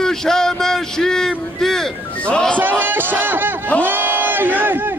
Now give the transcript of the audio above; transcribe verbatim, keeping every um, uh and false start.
Hemen şimdi. Savaşa hayır.